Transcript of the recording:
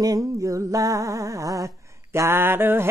In your life. Gotta.